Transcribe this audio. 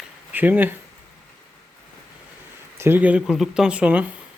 Şimdi trigger'i kurduktan sonra.